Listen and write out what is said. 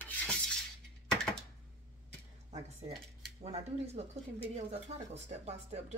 Like I said, when I do these little cooking videos, I try to go step by step.